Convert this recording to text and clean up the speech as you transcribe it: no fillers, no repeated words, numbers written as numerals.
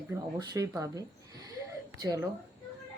একদিন অবশ্যই পাবে। চলো।